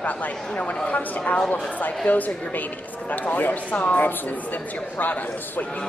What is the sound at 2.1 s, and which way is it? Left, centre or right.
Speech, left.